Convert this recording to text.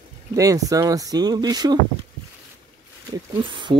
Tensão assim, o bicho é com força.